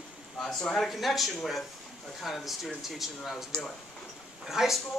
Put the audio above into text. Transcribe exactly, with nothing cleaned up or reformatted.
Uh, so I had a connection with uh, kind of the student teaching that I was doing. In high school,